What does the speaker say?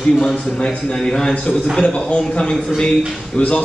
Few months in 1999, so it was a bit of a homecoming for me. It was also